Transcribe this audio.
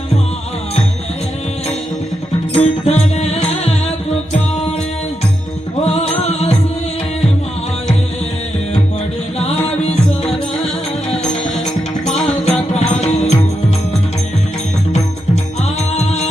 माये, विठ्ठल कृपाळे होसी माये, पडिला विसर माझा काय गुणे.